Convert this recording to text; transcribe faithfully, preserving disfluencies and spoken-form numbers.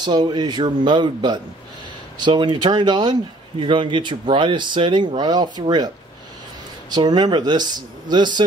Also is your mode button. So when you turn it on, you're gonna get your brightest setting right off the rip. So remember, this, this